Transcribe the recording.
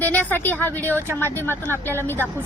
देण्यासाठी हा व्हिडिओच्या माध्यमातून आपल्याला मी दाखवू.